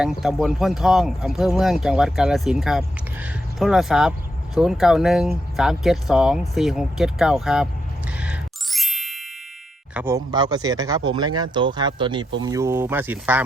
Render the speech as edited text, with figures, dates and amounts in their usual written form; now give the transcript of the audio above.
งตำบลโพนทองอำเภอเมืองจังหวัดกาฬสินธุ์ครับ โทรศัพท์ 091-372-4679 ครับ ครับผมเบาเกษตรนะครับ ผมรายงานโตวครับตอนนี้ผมอยู่มาสินฟาร์ม